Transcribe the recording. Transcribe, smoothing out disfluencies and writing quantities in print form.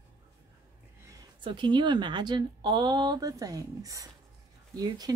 So can you imagine all the things you can